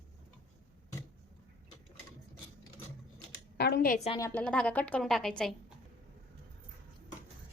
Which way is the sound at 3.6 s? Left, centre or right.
Left.